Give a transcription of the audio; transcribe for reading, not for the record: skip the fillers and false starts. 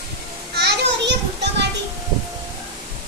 आज हो रही है भुट्टा पार्टी।